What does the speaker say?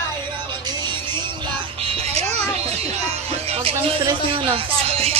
Huwag nang stress nyo, no?